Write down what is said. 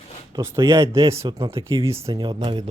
То стоять десь от на такій відстані одна від